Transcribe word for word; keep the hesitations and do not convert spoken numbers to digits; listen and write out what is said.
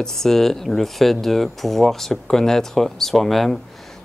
C'est le fait de pouvoir se connaître soi-même.